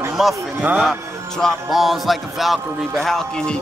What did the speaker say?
Muffin, and I drop bombs like a Valkyrie, but how can he?